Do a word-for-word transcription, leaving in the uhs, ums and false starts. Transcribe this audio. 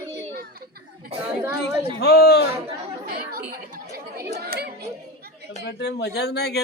हो. पण ते मजाच नाही घेत.